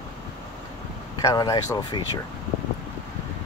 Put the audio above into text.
Kind of a nice little feature.